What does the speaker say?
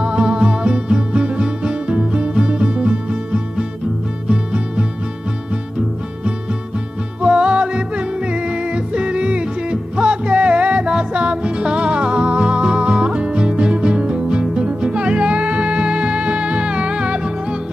Voli pi mi si dici, oh, che è na santa. Ma è lu munnu